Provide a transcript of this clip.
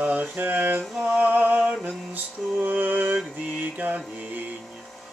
Air bhàrr nan stuagh bhith ga linn,